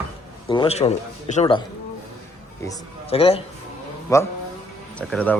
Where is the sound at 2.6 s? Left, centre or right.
Centre.